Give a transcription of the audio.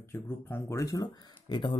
যে group form করেছিল, এটা হলো।